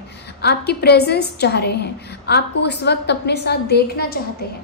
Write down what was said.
आपकी प्रेजेंस चाह रहे हैं, आपको उस वक्त अपने साथ देखना चाहते हैं।